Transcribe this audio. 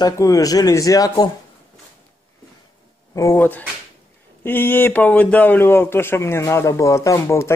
Такую железяку. Вот. И ей повыдавливал то, что мне надо было. Там был